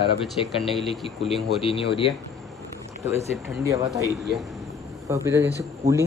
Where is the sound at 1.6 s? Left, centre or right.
Centre.